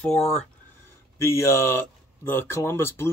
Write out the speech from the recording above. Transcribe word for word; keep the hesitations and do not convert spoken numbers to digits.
For the, uh, the Columbus Blue.